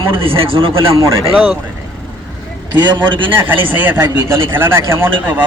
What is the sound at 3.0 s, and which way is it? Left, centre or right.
Speech, right.